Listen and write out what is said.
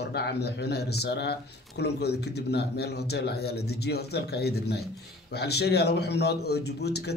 Hordhaca madaxweynaha iyo wasaaraha kulankooda kadibna meel hotel ayaa la dejiyey, hotelka ayay degnaay. Waxaa la sheegayaa laba xubnood oo Jabuuti ka.